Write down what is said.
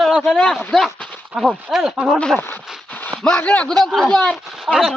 માગડા ગુદામ તું યાર.